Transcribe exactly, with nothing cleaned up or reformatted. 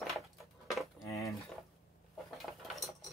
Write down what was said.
And